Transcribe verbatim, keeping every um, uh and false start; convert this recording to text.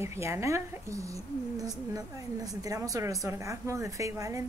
Lesbiana y nos, no- nos enteramos sobre los orgasmos de Faye Valentine.